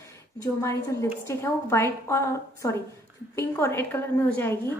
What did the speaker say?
जो हमारी जो लिपस्टिक है वो वाइट और सॉरी पिंक और रेड कलर में हो जाएगी।